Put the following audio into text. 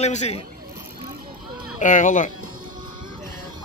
Let me see. All right, hold on.